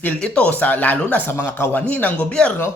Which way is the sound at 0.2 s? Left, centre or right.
Left.